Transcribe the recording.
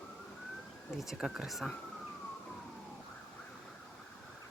Дивіться, яка краса.